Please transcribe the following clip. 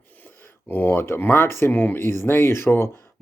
От, максимум із неї, що